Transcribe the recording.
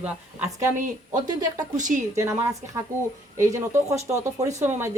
আজকে আমি অত্যন্ত একটা খুশি যে আমার আজকে কাকু এই যে অত কষ্ট অত পরিশ্রমের মাধ্যমে।